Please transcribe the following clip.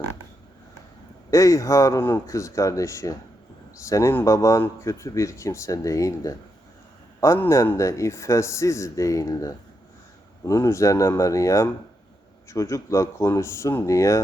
Ey Harun'un kız kardeşi! Senin baban kötü bir kimse değildi. Annen de iffetsiz değildi. Bunun üzerine Meryem çocukla konuşsun diye.